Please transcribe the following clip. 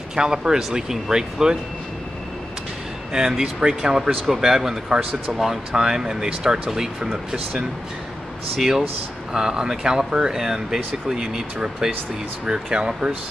Caliper is leaking brake fluid, and these brake calipers go bad when the car sits a long time and they start to leak from the piston seals on the caliper, and basically you need to replace these rear calipers.